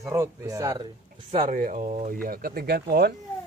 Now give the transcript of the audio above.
Serut ya. Besar. Besar ya. Oh iya, ketinggian pohon?